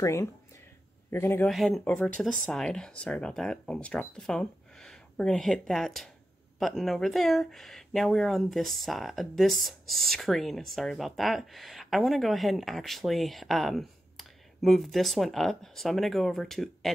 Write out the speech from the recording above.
Screen. You're going to go ahead and over to the side. Sorry about that. Almost dropped the phone. We're going to hit that button over there. Now we are on this side, this screen. Sorry about that. I want to go ahead and actually move this one up. So I'm going to go over to